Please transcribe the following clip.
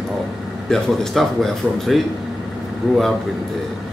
Therefore, the staff were from 3, grew up in the